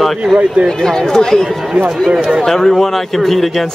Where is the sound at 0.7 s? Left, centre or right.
Centre.